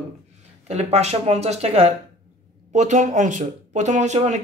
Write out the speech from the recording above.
তাহলে 550 টাকার প্রথম অংশ মানে।